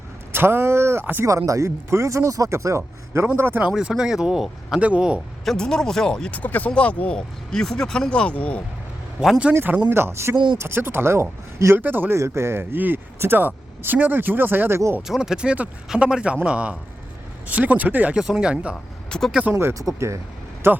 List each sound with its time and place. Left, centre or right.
0.3 s a man's voice: right
1.3 s a man's voice: right
3.8 s speech: centre
5.5 s speech: centre
6.4 s speech: left
9.6 s speech: right
9.9 s a man's voice: right
11.8 s speech: right
12.2 s speech: right
15.0 s speech: centre
18.2 s speech: centre
19.1 s vehicle: centre
19.9 s a man's voice: right